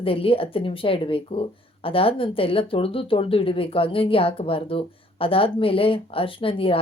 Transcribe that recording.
10 ನಿಮಿಷ ಇಡಬೇಕು. ಅದಾದ ನಂತರ ಎಲ್ಲ ತೊಳೆದು ತೊಳೆದು ಇಡಬೇಕು, ಹಂಗಂಗೆ ಹಾಕಬಾರ್ದು. ಅದಾದಮೇಲೆ ಅರಿಶಿನ ನೀರು.